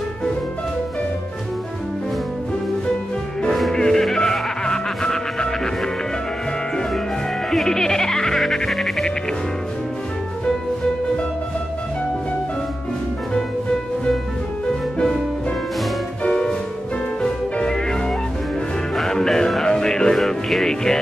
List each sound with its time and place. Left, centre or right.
3.7 s music: centre
7.5 s music: centre
16.3 s music: centre
20.2 s music: centre